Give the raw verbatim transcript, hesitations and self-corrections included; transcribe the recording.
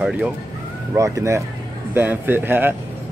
Cardio, rocking that VanFit hat.